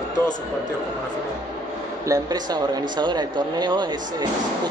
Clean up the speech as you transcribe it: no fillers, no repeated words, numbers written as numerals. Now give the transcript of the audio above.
Todos sus partidos como una final. La empresa organizadora del torneo es